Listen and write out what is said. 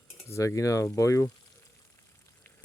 Zaginęła w boju.